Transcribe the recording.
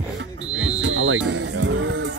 I like that, yo.